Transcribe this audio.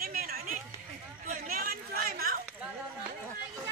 Mẹ nói đi. Đuổi mèo ăn chơi máu.